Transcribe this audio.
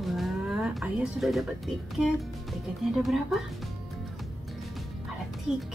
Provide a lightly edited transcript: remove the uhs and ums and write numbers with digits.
Wah, ayah sudah dapat tiket. Tiketnya ada berapa? Ada 3.